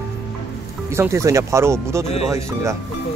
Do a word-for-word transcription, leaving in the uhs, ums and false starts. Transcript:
이 상태에서 그냥 바로 묻어주도록 네, 하겠습니다.